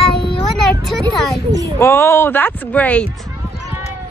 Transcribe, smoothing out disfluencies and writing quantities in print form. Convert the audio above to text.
I won her two times. Oh, that's great.